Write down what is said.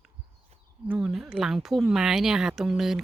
นู่นนะหลังพุ่มไม้เนี่ยค่ะ ตรงเนิน